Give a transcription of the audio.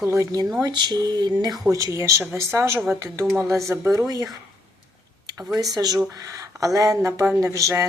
Холодні ночі, не хочу я ще висаджувати, думала, заберу їх, висажу, але, напевне, вже.